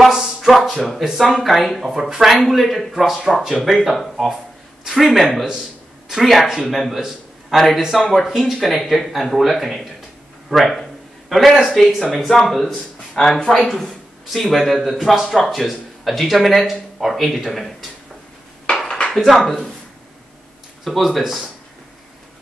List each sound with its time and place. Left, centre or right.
0.4 s speech: centre
7.0 s a sound: centre
7.8 s speech: centre
18.7 s dishes: centre
19.1 s speech: centre
20.8 s speech: centre